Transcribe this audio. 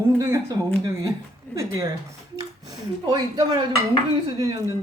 몽둥이였어, 몽둥이. 그지? 거의 이따만 해도 몽둥이 수준이었는데.